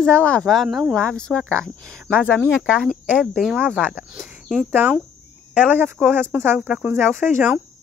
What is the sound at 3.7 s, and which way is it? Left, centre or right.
Speech, centre.